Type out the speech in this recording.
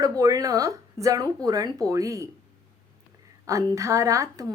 बोलणं जणू पुरणपोळी. अंधारात.